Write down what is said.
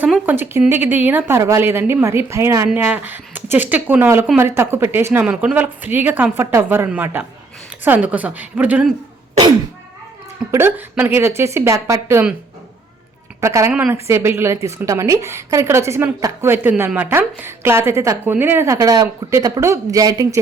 కొంచెం కిందికి దిగినా పర్వాలేదండి, మరి పైన అన్ని చెస్ట్ ఎక్కువ ఉన్న వాళ్ళకు మరి తక్కువ పెట్టేసినాం అనుకోండి, వాళ్ళకి ఫ్రీగా కంఫర్ట్ అవ్వరు అనమాట. సో అందుకోసం ఇప్పుడు చూడండి, ఇప్పుడు మనకి ఇది వచ్చేసి బ్యాక్ పార్ట్ ప్రకారంగా మనకి సేబ్ బెల్ట్ అనేది తీసుకుంటామండి. కానీ ఇక్కడ వచ్చేసి మనకు తక్కువ అయితే ఉందన్నమాట, క్లాత్ అయితే తక్కువ ఉంది. నేను అక్కడ కుట్టేటప్పుడు జాయింటింగ్.